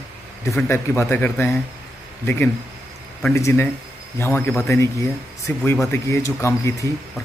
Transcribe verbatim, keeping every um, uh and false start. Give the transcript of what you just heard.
Different type की बातें करते हैं, लेकिन पंडित जी ने यहाँ वहाँ की बातें नहीं की है, सिर्फ वही बातें की है जो काम की थी और।